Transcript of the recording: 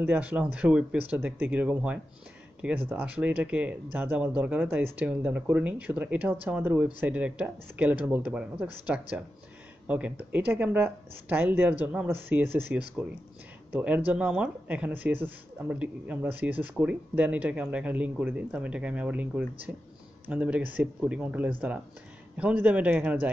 দিয়ে আসলে আমাদের ওয়েব পেজটা দেখতে কীরকম হয়, ঠিক আছে। তো আসলে এটাকে যা যা আমাদের দরকার হয় তা HTML দিয়ে আমরা করে নিই। সুতরাং এটা হচ্ছে আমাদের ওয়েবসাইটের একটা স্কেলেটন বলতে পারেন, অর্থাৎ স্ট্রাকচার। ওকে, তো এটাকে আমরা স্টাইল দেওয়ার জন্য আমরা CSS use করি। তো এর জন্য আমার এখানে CSS আমরা CSS করি, দেন এটাকে আমরা এখানে লিঙ্ক করে দিই। তো আমি এটাকে আবার লিঙ্ক করে দিচ্ছি, আমি এটাকে সেভ করি কন্ট্রোল এস দ্বারা। এখন যদি আমি এটাকে এখানে যাই।